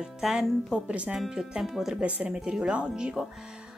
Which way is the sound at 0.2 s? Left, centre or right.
Centre.